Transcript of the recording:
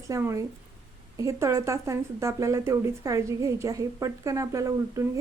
असल्यामुळे हे तळत असताना सुद्धा आपल्याला तेवढीच काळजी घ्यायची आहे. पटकन आपल्याला उलटून.